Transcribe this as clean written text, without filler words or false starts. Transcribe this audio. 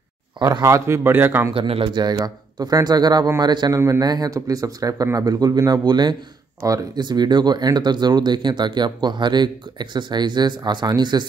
और हाथ भी बढ़िया काम करने लग जाएगा। तो फ्रेंड्स, अगर आप हमारे चैनल में नए हैं तो प्लीज़ सब्सक्राइब करना बिल्कुल भी ना भूलें और इस वीडियो को एंड तक ज़रूर देखें ताकि आपको हर एक एक्सरसाइजेस आसानी से।